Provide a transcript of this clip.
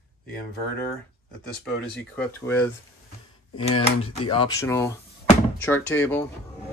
The inverter that this boat is equipped with, and the optional chart table.